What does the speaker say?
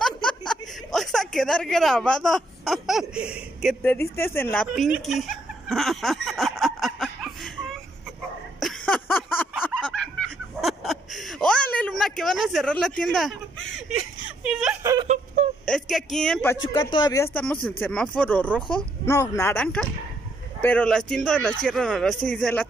Vas a quedar grabada. Que te diste en la pinky. Órale, Luna, que van a cerrar la tienda. Es que aquí en Pachuca todavía estamos en semáforo rojo. No, naranja. Pero las tiendas las cierran a las 6 de la